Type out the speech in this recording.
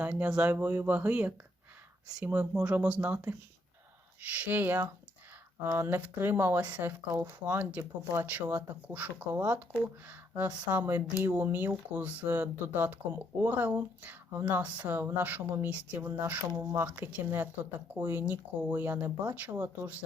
Зайвої ваги, як всі ми можемо знати. Ще я не втрималася і в Кауфланді побачила таку шоколадку, саме білу мілку з додатком Орео. В нас в нашому місті, в нашому маркеті Нетто такої ніколи я не бачила, тож